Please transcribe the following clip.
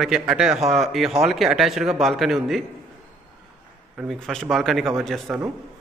మనకి ఈ హాల్కి అటాచ్డ్గా బాల్కనీ ఉంది. అండ్ మీకు first balcony cover చేస్తాను.